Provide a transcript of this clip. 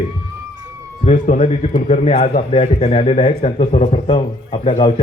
श्री सोनालीजी कुलकर्णी आज आपल्या या ठिकाणी आलेले आहेत. त्यांचं सर्वप्रथम आपल्या गावच्या.